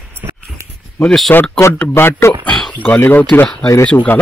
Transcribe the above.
म चाहिँ सर्टकट बाटो घलेगाउँतिर आइरहेछु उकालो।